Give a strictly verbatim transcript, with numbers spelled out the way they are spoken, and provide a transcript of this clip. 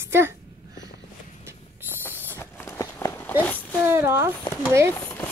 Let's start off with.